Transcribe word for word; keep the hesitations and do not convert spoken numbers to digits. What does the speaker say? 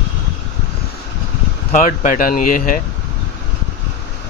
Third pattern ये है।